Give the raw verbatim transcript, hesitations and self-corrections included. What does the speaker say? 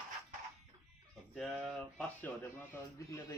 सध्या पाचशे होत्या, पण आता विकल्या काही.